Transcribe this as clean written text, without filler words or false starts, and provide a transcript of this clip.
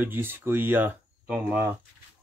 Eu disse que eu ia tomar.